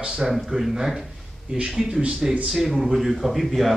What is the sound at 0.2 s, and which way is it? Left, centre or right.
Speech, centre.